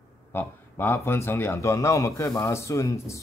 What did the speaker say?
好，把它分成两段。那我们可以把它顺。